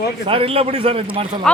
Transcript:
Sir, ಇಲ್ಲ ಬಿಡಿ sir, ಇದು ಮಾಡ್ಸಲ್ಲ.